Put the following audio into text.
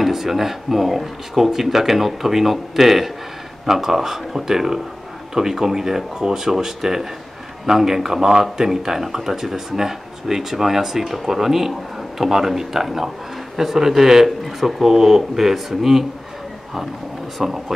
ですよね。もう飛行機だけの飛び乗って、なんかホテル飛び込みで交渉して何軒か回ってみたいな形ですね。それで一番安いところに泊まるみたいな。でそれでそこをベースにその